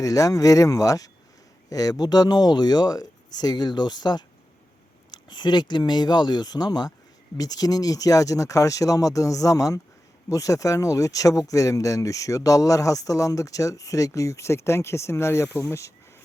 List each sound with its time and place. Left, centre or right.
0.0 s speech: left